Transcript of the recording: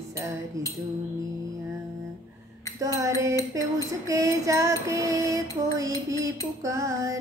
सारी दुनिया। द्वारे पे उसके जाके कोई भी पुकारे।